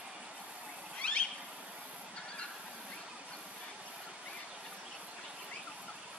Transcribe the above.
(no speech)